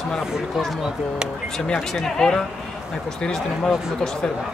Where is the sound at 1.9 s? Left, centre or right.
Centre.